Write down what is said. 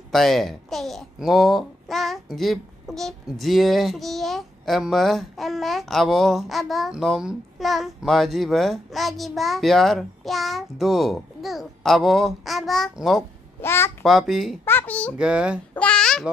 Taye. Taye. Ngo. Ngo. Gip. Gip. Jiye. Jiye. Eme. Eme. Abo. Abo. Nom. Nom. Maji be. Maji be. Pyar. Pyar. Du. Du. Abo. Abo. Ngok. Ngok. Papi. Papi. Ge. Ge.